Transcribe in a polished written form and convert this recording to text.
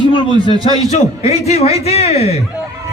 힘을 보여주세요. 자, 이쪽 A팀 화이팅!